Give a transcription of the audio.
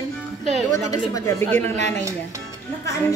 Duwa dito si Madia, bigyan ng nanay niya. Nakaano.